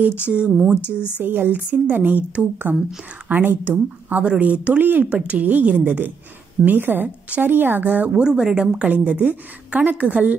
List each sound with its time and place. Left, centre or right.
0.0 s speech: right
1.2 s a woman's voice: right
8.1 s a woman's voice: centre